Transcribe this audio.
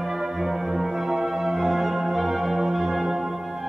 (no speech)